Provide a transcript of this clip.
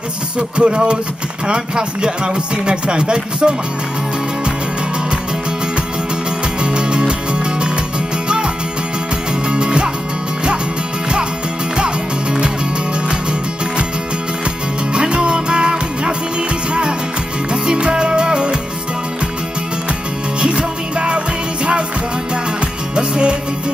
This is Soot Hose, and I'm Passenger, and I will see you next time. Thank you so much. I know a man with nothing in his hand, nothing but a rolling stone. She told me about when his house burned down, lost everything.